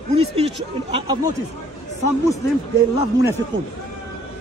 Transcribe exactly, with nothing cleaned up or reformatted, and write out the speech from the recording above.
When you speak, I've noticed some Muslims, they love munafiqun.